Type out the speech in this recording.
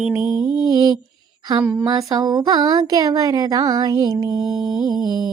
అమ్మ సౌభాగ్యవరదాయిని.